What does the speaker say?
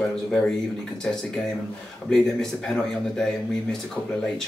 It was a very evenly contested game, and I believe they missed a penalty on the day and we missed a couple of late